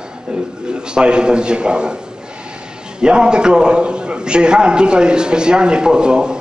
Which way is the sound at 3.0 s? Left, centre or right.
Right.